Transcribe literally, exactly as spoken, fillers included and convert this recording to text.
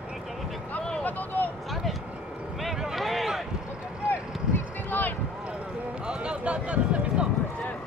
Out, out, out, out.